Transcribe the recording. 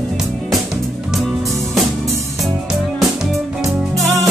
(no speech)